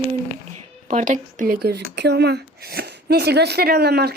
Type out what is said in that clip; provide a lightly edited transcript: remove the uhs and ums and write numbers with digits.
Bardak bile gözüküyor ama. Neyse, gösterelim arkadaşlar.